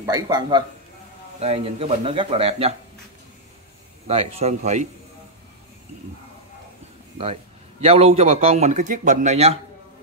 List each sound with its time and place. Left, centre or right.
0.0 s a man's voice: centre
4.1 s a man's voice: right
7.8 s a man's voice: right